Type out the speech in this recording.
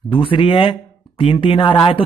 दूसरी है 3 3 आ रहा है तो।